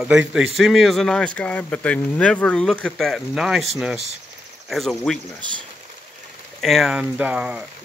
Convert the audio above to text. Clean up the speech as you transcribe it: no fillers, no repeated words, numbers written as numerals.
They see me as a nice guy, but they never look at that niceness as a weakness. And